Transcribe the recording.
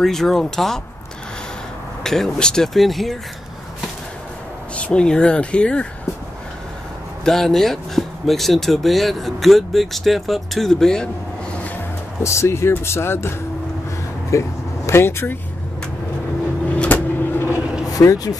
Freezer on top. Okay, let me step in here. Swing you around here. Dinette makes into a bed. A good big step up to the bed. Let's see here beside the pantry. Fridge and